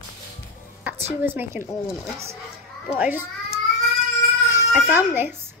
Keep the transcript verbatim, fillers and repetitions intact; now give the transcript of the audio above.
That's who was making all the noise. But I just, I found this.